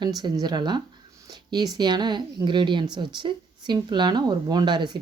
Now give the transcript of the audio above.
செஞ்சிடலாம். ஈஸியான இன்க்ரீடியன்ட்ஸ் வச்சு சிம்பிளான ஒரு போண்டா ரெசிபி.